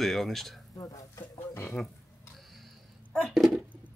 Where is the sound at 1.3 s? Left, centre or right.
Left.